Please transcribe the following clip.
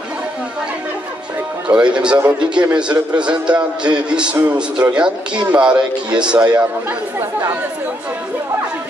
Kolejnym zawodnikiem jest reprezentant Wisły Ustronianki Marek Jesaja.